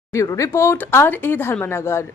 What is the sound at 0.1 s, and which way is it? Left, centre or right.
Speech, centre.